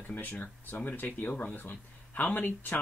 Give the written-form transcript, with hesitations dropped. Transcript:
Commissioner. So I'm going to take the over on this one. How many